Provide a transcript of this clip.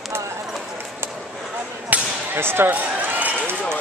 Let's start.